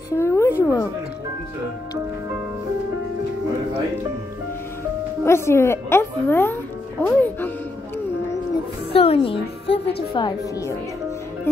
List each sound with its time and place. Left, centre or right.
0.1 s a woman's voice: centre
5.2 s speech: centre
8.9 s music: left
10.1 s a woman's voice: centre